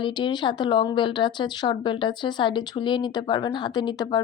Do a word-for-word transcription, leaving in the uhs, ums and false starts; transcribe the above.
কোয়ালিটির সাথে long belt আছে, শর্ট বেল্ট আছে, সাইডে ঝুলিয়ে নিতে পারবেন, হাতে নিতে পারবেন।